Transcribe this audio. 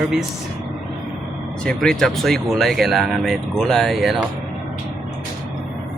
Service. Siyempre, chapsoy, gulay. Kailangan may gulay. Ano.